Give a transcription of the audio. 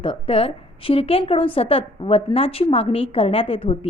तर शिर्केंकडून सतत वतनाची मागणी करण्यात येत होती.